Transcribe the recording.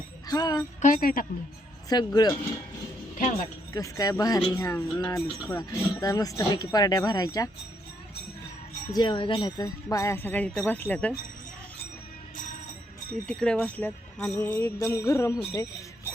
हा. काय काय टाकलं? सगळं. ठेंगाट. कस काय भारी. हा नादच खोळा. आता मस्तपैकी परड्या भरायच्या, जेवाय घालायचं. बाया सगळ्या तिथं बसल्या, तर ती तिकडे बसल्यात आणि एकदम गरम होते.